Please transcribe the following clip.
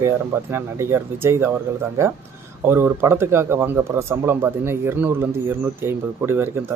யாருன்னு பார்த்தீங்கன்னா நடிகர் விஜய் அவர்கள் தாங்க. அவர் ஒரு படத்துக்காக வாங்கப்படுற சம்பளம் பார்த்தீங்கன்னா 200லேருந்து 250 கோடி வரைக்கும்.